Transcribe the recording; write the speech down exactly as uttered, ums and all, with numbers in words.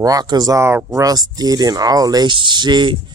Rockers all rusted and all that shit.